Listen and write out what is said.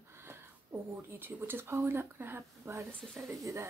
old YouTube, which is probably not gonna happen, but I just decided to do that.